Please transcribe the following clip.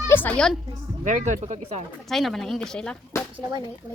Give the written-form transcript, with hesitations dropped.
Eh, sayon. Very good. Pagkag isa. Sayon na ba ng English, Sheila?